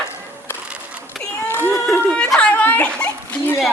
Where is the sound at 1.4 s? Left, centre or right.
Left.